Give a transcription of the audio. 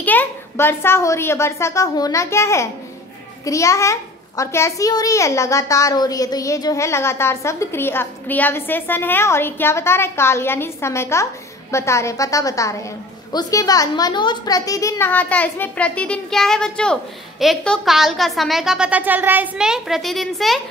ठीक है, वर्षा हो रही है, वर्षा का होना क्या है, क्रिया है, और कैसी हो रही है, लगातार हो रही है। तो ये जो है लगातार शब्द क्रिया विशेषण है, और ये क्या बता रहा है, काल यानी समय का बता रहे, पता बता रहे हैं। उसके बाद मनोज प्रतिदिन नहाता है, इसमें प्रतिदिन क्या है बच्चों, एक तो काल का समय का पता चल रहा है इसमें प्रतिदिन से,